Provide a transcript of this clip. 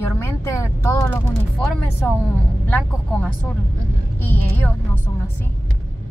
Mayormente todos los uniformes son blancos con azul y ellos no son así.